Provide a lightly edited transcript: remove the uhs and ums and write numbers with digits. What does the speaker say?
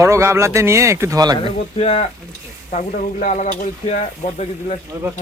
বড় গাবলাতে নিয়ে একটু ধোয়া লাগবে। টাকু টাকুগুলো আলাদা করে থুয়া বদবাকি দিলে।